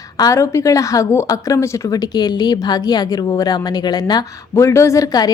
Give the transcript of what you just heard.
ಆರೋಪಿಗಳ ಹಾಗೂ ಅಕ್ರಮ ಚಟುವಟಿಕೆಯಲ್ಲಿ ಭಾಗಿಯಾಗಿರುವವರ ಮನೆಗಳನ್ನು ಬುಲ್ಡೋಸರ್ ಕಾರ್ಯ.